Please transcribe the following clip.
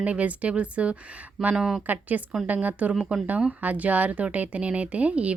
vegetables మనం cut చేసుకుంటాం, తురుముకుంటాం, ఆ జారుతోటి అయితే నేనైతే ఈ